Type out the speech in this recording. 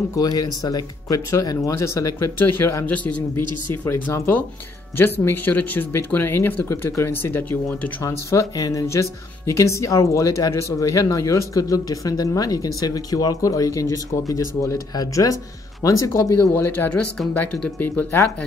Go ahead and select crypto, and once you select crypto, here I'm just using BTC for example. Just make sure to choose Bitcoin or any of the cryptocurrency that you want to transfer, and then just you can see our wallet address over here. Now yours could look different than mine. You can save a QR code or you can just copy this wallet address. Once you copy the wallet address, come back to the PayPal app.